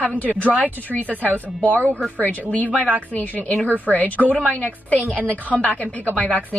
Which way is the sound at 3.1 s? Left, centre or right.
Left.